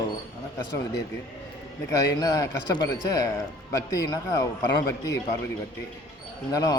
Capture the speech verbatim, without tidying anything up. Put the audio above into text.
ஆனால் கஷ்டம் வந்துகிட்டே இருக்குது. இந்த க என்ன கஷ்டப்படுறச்ச பக்தினாக்கா பரமபக்தி, பார்வதி பக்தி இருந்தாலும்.